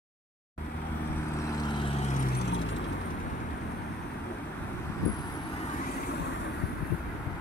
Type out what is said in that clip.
(no speech)